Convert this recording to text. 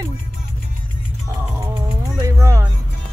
Oh, they run.